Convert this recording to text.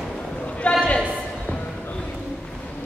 Judges.